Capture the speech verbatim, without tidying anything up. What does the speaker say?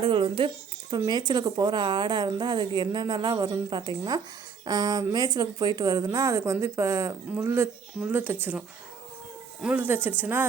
ஆடுகள் வந்து இப்போ மேய்ச்சலுக்கு போகிற ஆடாக இருந்தால் அதுக்கு என்னென்னலாம் வரும்னு பார்த்தீங்கன்னா, மேய்ச்சலுக்கு போயிட்டு வருதுன்னா அதுக்கு வந்து இப்போ முள் முள் தைச்சிரும். முள் தைச்சிருச்சின்னா.